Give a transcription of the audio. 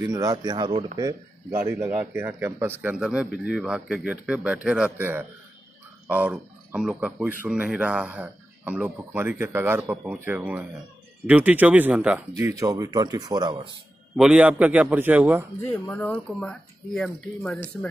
दिन रात यहाँ रोड पे गाड़ी लगा के यहाँ कैंपस के अंदर में बिजली विभाग के गेट पे बैठे रहते हैं और हम लोग का कोई सुन नहीं रहा है। हम लोग भुखमरी के कगार पर पहुंचे हुए हैं। ड्यूटी 24 घंटा? जी, 24 आवर्स। बोलिए, आपका क्या परिचय हुआ? जी, Manohar Kumar, EMT emergency।